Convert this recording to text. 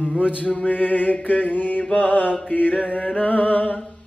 मुझ में कहीं बाकी रहना।